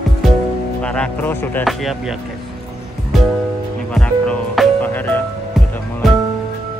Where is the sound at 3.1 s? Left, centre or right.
Centre.